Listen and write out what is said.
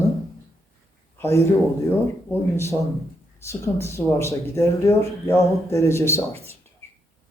Hayrı oluyor. O insan sıkıntısı varsa gideriliyor yahut derecesi artırılıyor.